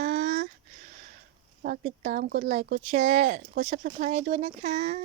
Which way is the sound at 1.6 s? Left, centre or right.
Right.